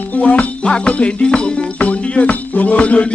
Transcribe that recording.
Kuong mago bende iluongo bondiek.